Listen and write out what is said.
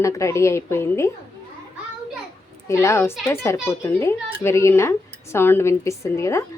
మనకు రెడీ అయిపోయింది. ఇలా వస్తే సరిపోతుంది. విరిగిన సౌండ్ వినిపిస్తుంది కదా.